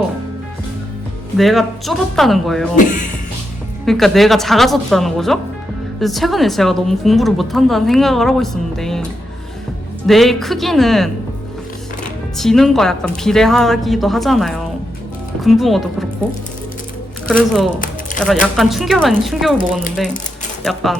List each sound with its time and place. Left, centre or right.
1.4 s speech: centre
2.7 s speech: left
3.8 s speech: centre
10.1 s speech: centre
12.4 s speech: centre
17.2 s speech: centre
20.7 s speech: centre